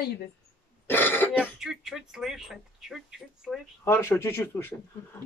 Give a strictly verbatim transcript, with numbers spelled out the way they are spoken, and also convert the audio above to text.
Я чуть-чуть слышать, чуть-чуть слышать. Хорошо, чуть-чуть слышать.